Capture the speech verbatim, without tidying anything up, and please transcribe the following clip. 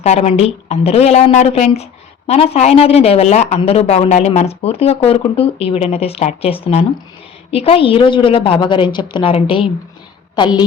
నమస్కారం అండి. అందరూ ఎలా ఉన్నారు ఫ్రెండ్స్? మన సాయినాథుని దయవల్ల అందరూ బాగుండాలని మనస్ఫూర్తిగా కోరుకుంటూ ఈ వీడియోని అయితే స్టార్ట్ చేస్తున్నాను. ఇక ఈ రోజు వీడియోలో బాబాగారు ఏం చెప్తున్నారంటే, తల్లి.